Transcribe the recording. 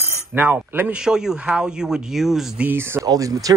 Now, let me show you how you would use all these materials.